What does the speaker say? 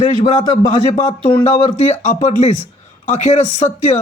देशभरात भाजपा तोंडावरती आपटलीच. अखेर सत्य.